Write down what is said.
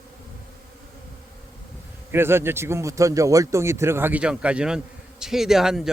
그래서 이제 지금부터 이제 월동이 들어가기 전까지는 최대한